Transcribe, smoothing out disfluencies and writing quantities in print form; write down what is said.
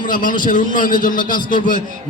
আমরা মানুষের উন্নয়নের জন্য কাজ করব।